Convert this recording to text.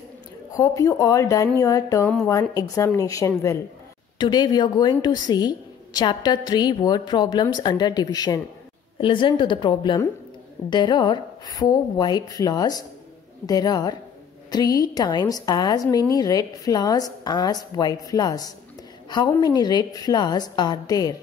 Hope you all done your term 1 examination well. Today we are going to see chapter 3 word problems under division. Listen to the problem. There are 4 white flowers. There are 3 times as many red flowers as white flowers. How many red flowers are there?